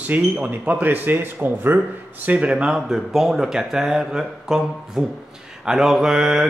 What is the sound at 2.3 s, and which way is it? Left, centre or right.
Speech, centre.